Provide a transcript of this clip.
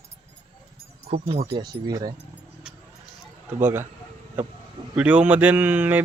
खूप मोठी अशी विहीर आहे. तर बघा, व्हिडिओमध्ये मे.